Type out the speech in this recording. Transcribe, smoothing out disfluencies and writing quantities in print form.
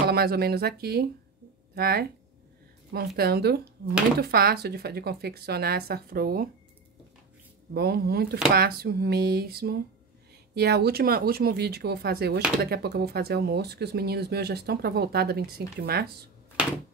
Mais ou menos aqui, tá? Montando. Muito fácil de confeccionar essa flor. Bom, muito fácil mesmo. E é o último vídeo que eu vou fazer hoje, que daqui a pouco eu vou fazer almoço, que os meninos meus já estão pra voltar da 25 de março.